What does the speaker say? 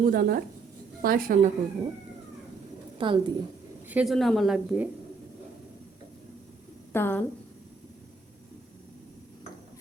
দানার পায়েস রান্না করব তাল দিয়ে। সেজন্য আমার লাগবে তাল।